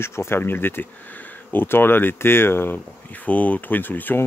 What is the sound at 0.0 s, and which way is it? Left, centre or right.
Speech, left.